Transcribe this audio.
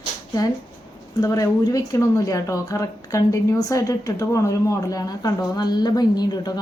ഞാൻ എന്താ പറയുക, ഊരി വെക്കണമൊന്നുമില്ല കേട്ടോ. കറക്റ്റ് കണ്ടിന്യൂസ് ആയിട്ട് ഇട്ടിട്ട് പോണ ഒരു മോഡലാണ്. കണ്ടോ, നല്ല ഭംഗിയുണ്ട് കേട്ടോ.